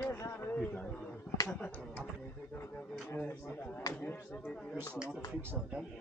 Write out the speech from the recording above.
It's not a fixed hotel.